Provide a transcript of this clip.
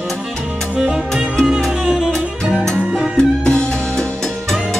(no speech)